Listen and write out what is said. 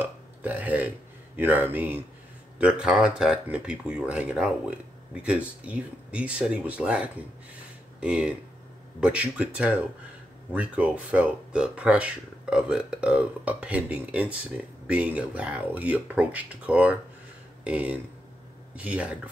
That, hey, you know what I mean? They're contacting the people you were hanging out with, because even he said he was lacking, but you could tell Rico felt the pressure of a pending incident, being of how he approached the car, and he had to.